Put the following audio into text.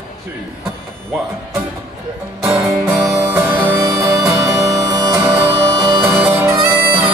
2, 1.